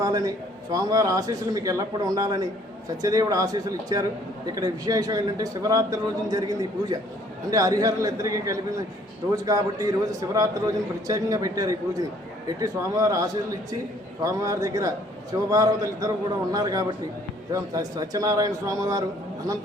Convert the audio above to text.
ఉండాలని, స్వామివారి ఆశీస్సులు మీకు ఎల్లప్పుడూ ఉండాలని సత్యదేవుడు ఆశీస్సులు ఇచ్చారు. ఇక్కడ విశేషం ఏంటంటే శివరాత్రి రోజున జరిగింది ఈ పూజ. అంటే హరిహరులు ఇద్దరికీ కలిపిన రోజు కాబట్టి ఈ రోజు శివరాత్రి రోజున ప్రత్యేకంగా పెట్టారు ఈ పూజని. పెట్టి స్వామివారి ఆశీస్సులు ఇచ్చి స్వామివారి దగ్గర శివపార్వతులు ఇద్దరు కూడా ఉన్నారు కాబట్టి సత్యనారాయణ స్వామివారు అనంత.